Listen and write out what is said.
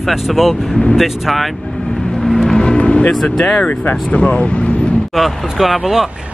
Festival. This time it's the Dairy Festival. So let's go and have a look.